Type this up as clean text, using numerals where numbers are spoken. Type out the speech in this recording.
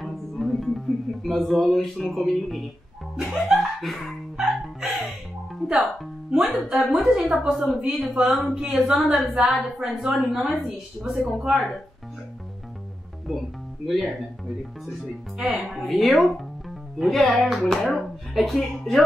Uma zona onde tu não come ninguém. Então, muita gente tá postando vídeo falando que a zona da amizade, a friendzone, não existe. Você concorda? Bom, mulher, né? Mulher que postou isso aí. É. Viu? Mulher, mulher. É que